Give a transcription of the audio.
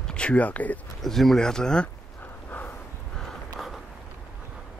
Чвякает земля-то, а?